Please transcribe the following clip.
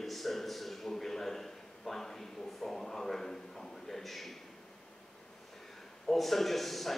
Services will be led by people from our own congregation. Also, just to say